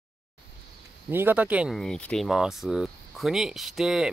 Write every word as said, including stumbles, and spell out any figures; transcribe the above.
新潟県に来ています。国指定。